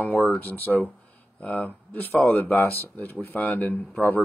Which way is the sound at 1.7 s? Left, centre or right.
Left.